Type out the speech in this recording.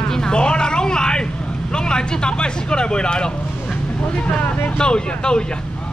无啦，拢来，拢来，这逐摆是过来袂来咯。倒去啊，倒去啊。